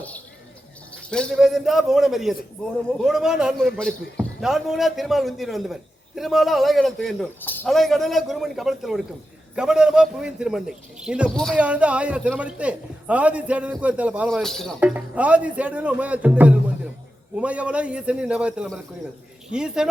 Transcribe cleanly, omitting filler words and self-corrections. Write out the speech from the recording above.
பெரிது வேதென்றா புவனம் அறியது. புவனமா நான்முகன் படிப்பு. நான்முகனா திருமால் உந்திர வந்தவன். திருமாலா அலைகடல் துயன்றோர். அலைகடல குருமன் கபடத்தில் ஒடுக்கும். கபடலமா புவியின் திருமண்டை. இந்த பூமியானது 1000 சிரமடித்து ஆதி சேடனுக்கு ஒரு தலை பாலமாக இருக்கிறான். ஆதி சேடன் உமையால் சுண்டு மந்திரம். உமையவள ஈசனின் நவகத்தில் அமரக்கூடியவள். ஈசன்.